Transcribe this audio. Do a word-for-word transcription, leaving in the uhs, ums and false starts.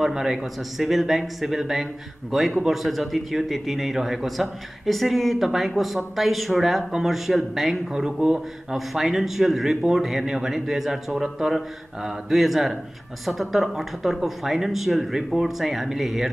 नम्बरमा रहेको छ civil bank. Civil bank गएको वर्ष जति थियो त्यति नै रहेको छ। यसरी तपाईँको सत्ताइसवटा कमर्सियल ब्याङ्कहरूको फाइनेन्सियल रिपोर्ट हेर्ने हो भने दुई हजार चौहत्तर दुई हजार सतहत्तर अठहत्तरको फाइनेन्सियल रिपोर्ट चाहिँ हामीले हेर्।